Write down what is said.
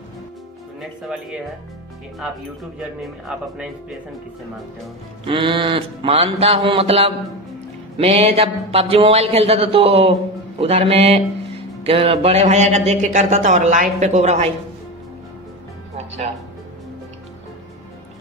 तो नेक्स्ट सवाल ये है कि आप यूट्यूब जर्नी में आप अपना इंस्पिरेशन किससे मानते हो? मानता हूँ, मतलब मैं जब PUBG mobile खेलता था तो उधर मैं बड़े भैया का देख के करता था और लाइट पे कोबरा भाई। अच्छा।